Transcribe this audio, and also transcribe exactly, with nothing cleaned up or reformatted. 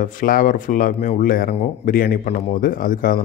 Flavour ஃபுல்லாகவுமே உள்ளே இறங்கும் பிரியாணி பண்ணும்போது. அதுக்காக.